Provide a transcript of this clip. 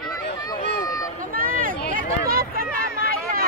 Come on, get the ball from her, Mila.